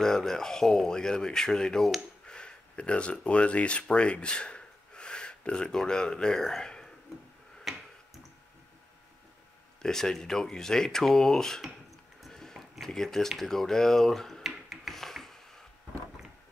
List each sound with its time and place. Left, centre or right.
0.0 s speech: centre
7.7 s tick-tock: centre
9.8 s speech: centre
12.3 s a sound: centre
13.3 s speech: centre
14.5 s rub: centre